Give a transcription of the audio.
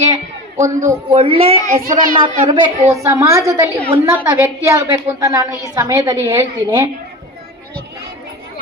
ಒಂದು ಒಳ್ಳೆ ಹೆಸರನ್ನ ತರಬೇಕು, ಸಮಾಜದಲ್ಲಿ ಉನ್ನತ ವ್ಯಕ್ತಿ ಆಗಬೇಕು ಅಂತ ನಾನು ಈ ಸಮಯದಲ್ಲಿ ಹೇಳ್ತೀನಿ.